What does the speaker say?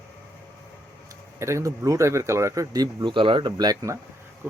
এটা কিন্তু ব্লু টাইপের কালার, একটা deep blue colour, এটা ব্ল্যাক না, খুব।